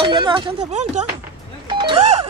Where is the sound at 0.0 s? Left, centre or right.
Centre.